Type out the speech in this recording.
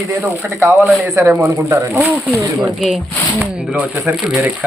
ఇదేదో ఒకటి కావాలని వేసారేమో అనుకుంటారండి. Okay okay okay ఇందులో వచ్చేసరికి వేరే.